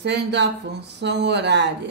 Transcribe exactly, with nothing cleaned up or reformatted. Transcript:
Sendo a função horária.